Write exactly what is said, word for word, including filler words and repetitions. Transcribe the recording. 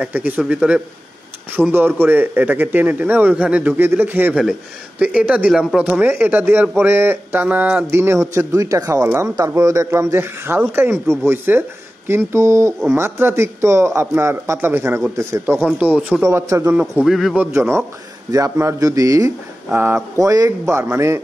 একটা কিছুর ভিতরে সুন্দর করে এটাকে টেনে টেনে ওইখানে ঢুকিয়ে দিলে খেয়ে ফেলে। তো এটা দিলাম প্রথমে, এটা দেওয়ার পরে টানা দিনে হচ্ছে দুইটা খাওয়ালাম। তারপরে দেখলাম যে হালকা ইমপ্রুভ হয়েছে, কিন্তু মাত্রাতিরিক্ত আপনার পাতলা পায়খানা করতেছে। তখন তো ছোট বাচ্চার জন্য খুবই বিপজ্জনক যে আপনার যদি কয়েকবার মানে।